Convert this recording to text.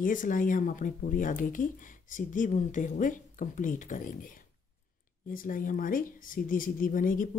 ये सिलाई हम अपनी पूरी आगे की सीधी बुनते हुए कंप्लीट करेंगे। ये सिलाई हमारी सीधी सीधी बनेगी।